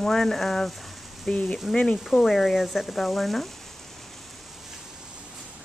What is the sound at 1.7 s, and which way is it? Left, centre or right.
Speech, centre.